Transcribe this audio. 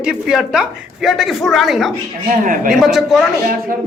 পেয়ারটা কি full running না? হ্যাঁ ভাই। ডিম বাচ্চা করানো? এটা।